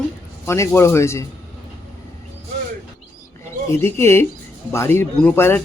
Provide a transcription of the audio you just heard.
অনেক বড় হয়েছে। এদিকে বাড়ির বুনো পায়রার।